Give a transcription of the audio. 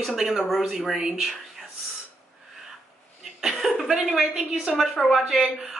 Something in the rosy range. Yes. But anyway, thank you so much for watching.